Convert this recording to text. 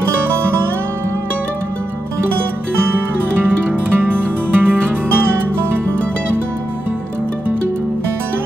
(no speech)